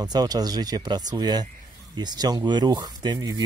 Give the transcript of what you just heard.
Cały czas życie pracuje, jest ciągły ruch w tym i